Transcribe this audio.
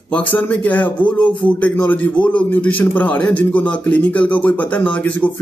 पाकिस्तान में क्या है, वो लोग फूड टेक्नोलॉजी, वो लोग न्यूट्रिशन पढ़ा रहे हैं जिनको ना क्लिनिकल का कोई पता है, ना किसी को।